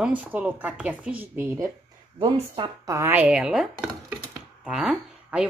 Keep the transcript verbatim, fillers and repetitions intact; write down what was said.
Vamos colocar aqui a frigideira, vamos tapar ela, tá? Aí eu